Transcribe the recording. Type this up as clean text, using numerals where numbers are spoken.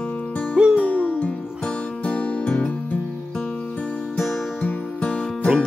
Woo! From